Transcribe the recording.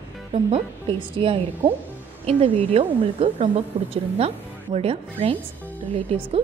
ரொம்ப டேஸ்டியாக இருக்கும். இந்த வீடியோ உங்களுக்கு ரொம்ப பிடிச்சிருந்தா உங்களுடைய ஃப்ரெண்ட்ஸ், ரிலேட்டிவ்ஸ்க்கு.